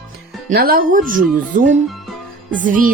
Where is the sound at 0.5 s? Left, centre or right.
Right.